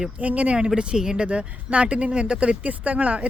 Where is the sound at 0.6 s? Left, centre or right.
Centre.